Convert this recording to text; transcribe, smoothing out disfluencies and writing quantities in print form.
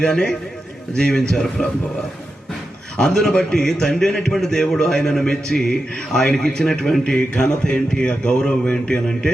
జీవించారు ప్రభువారు. అందును బట్టి తండ్రి అయినటువంటి దేవుడు ఆయనను మెచ్చి ఆయనకి ఇచ్చినటువంటి ఘనత ఏంటి, ఆ గౌరవం ఏంటి అని అంటే.